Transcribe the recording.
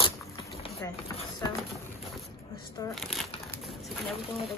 Okay, so let's start taking everything out.